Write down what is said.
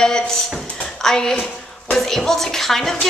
I was able to kind of get